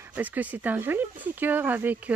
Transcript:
Parce que c'est un joli petit cœur avec